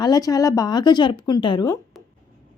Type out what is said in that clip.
చాలా బాగా జరుపుకుంటారు.